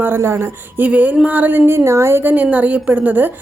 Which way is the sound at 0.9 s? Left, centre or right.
Centre.